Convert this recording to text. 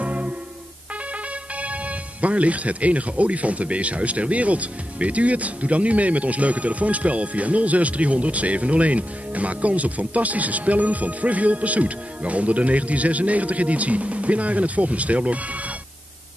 Waar ligt het enige olifantenweeshuis ter wereld? Weet u het? Doe dan nu mee met ons leuke telefoonspel via 06 300 701. En maak kans op fantastische spellen van Trivial Pursuit, waaronder de 1996 editie. Winnaar in het volgende sterblok.